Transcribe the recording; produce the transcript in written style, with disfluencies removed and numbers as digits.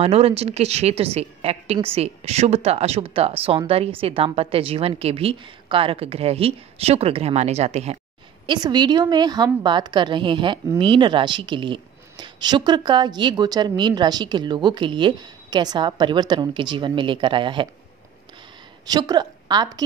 मनोरंजन के क्षेत्र से, एक्टिंग से, शुभता अशुभता, सौंदर्य से, दाम्पत्य जीवन के भी कारक ग्रह ही शुक्र ग्रह माने जाते हैं। इस वीडियो में हम बात कर रहे हैं मीन राशि के लिए शुक्र का ये गोचर मीन राशि के लोगों के लिए कैसा परिवर्तन उनके जीवन में लेकर आया है। शुक्र आपकी